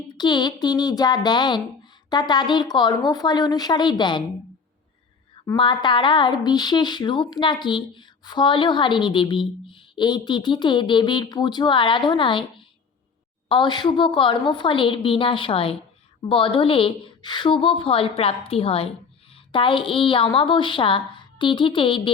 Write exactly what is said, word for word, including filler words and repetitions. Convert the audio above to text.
জীবকে তিনি যা দেন তা তাদের কর্মফল অনুসারেই দেন। মা তারার বিশেষ রূপ নাকি ফলহারিণী দেবী। এই তিথিতে দেবীর পুজো আরাধনায় অশুভ কর্মফলের বিনাশ হয়, বদলে শুভ ফল প্রাপ্তি হয়। তাই এই অমাবস্যা তিথিতেই।